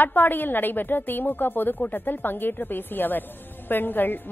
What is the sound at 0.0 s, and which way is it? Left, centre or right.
A woman's voice, left.